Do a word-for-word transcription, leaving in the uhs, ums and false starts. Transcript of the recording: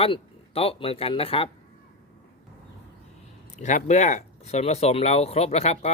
โต๊ะเหมือนกันนะครับ ครับเมื่อส่วนผสมเราครบแล้วครับก็